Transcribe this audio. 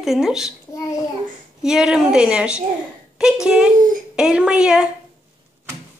Denir? Yarım. Yarım denir. Peki elmayı?